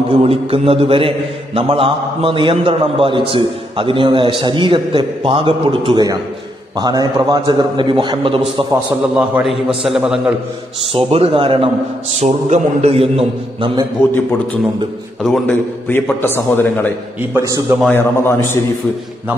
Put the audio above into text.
വിളിക്കുന്നത് വരെ നമ്മൾ ആത്മനിയന്ത്രണം പാലിച്ച് അതിനെ ശരീരത്തെ പാകപ്പെടുത്തുകയാണ്. മഹാനായ പ്രവാചകർ നബി മുഹമ്മദ് മുസ്തഫ സല്ലല്ലാഹു അലൈഹി വസല്ലമ തങ്ങൾ സ്വബർ കാരണം സ്വർഗമുണ്ട് എന്നും നമ്മെ ബോധ്യപ്പെടുത്തുന്നുണ്ട്. അതുകൊണ്ട് പ്രിയപ്പെട്ട സഹോദരങ്ങളെ, ഈ പരിശുദ്ധമായ റമദാൻ ശരീഫ്